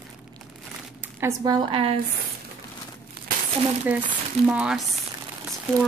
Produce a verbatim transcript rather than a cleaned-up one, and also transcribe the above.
as well as some of this moss, this floral.